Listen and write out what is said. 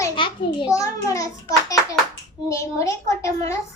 போர் முரசு கொட்டட்டும், இந்த முறை கொட்ட முரசு.